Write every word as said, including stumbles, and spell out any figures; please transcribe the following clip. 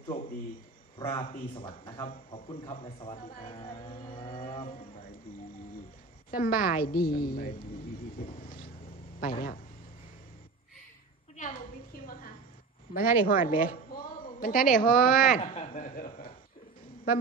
โชคดีราตรีสวัสดิ์นะครับ ขอบคุณครับและสวัสดีครับ สบายดี สำบายดี สบายดี ไปแล้ว คุณยายบอกวิคิมอะค่ะ มันท่านได้ฮอดไหม มันท่านได้ฮอด